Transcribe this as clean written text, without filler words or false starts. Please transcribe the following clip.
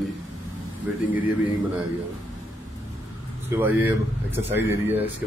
Waiting area भी यहीं बनाया गया है। उसके बाद ये अब एक्सरसाइज एरिया है। इसके।